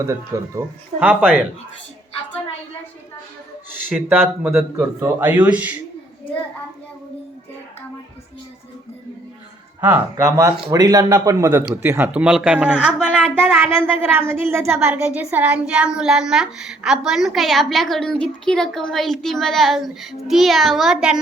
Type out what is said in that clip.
मदत करतो. हा पायल? आपण आईला शेतात मदत शेतात मदत करतो. आयुष? जर आपल्या वडील जर कामात फसले असेल तर? हा, कामात वडिलांना पण मदत होते. हा, तुम्हाला काय म्हणायचं? आपण आता आनंदग्रामधील दत्ता बारगजे सरांच्या मुलांना आपण काही आपल्याकडून जितकी रक्कम होईल ती व त्यांना.